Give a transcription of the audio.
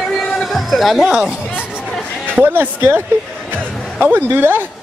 I know. Wasn't that scary? I wouldn't do that.